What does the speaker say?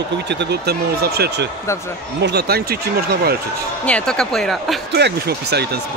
Całkowicie temu zaprzeczy. Dobrze. Można tańczyć i można walczyć. Nie, to capoeira. To jak byśmy opisali ten sport?